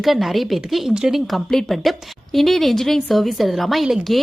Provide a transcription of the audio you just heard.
நிறைய பேத்துக்கு engineering complete பண்ணிட்டு Indian engineering service எழுதலாமா இல்லை கேட்.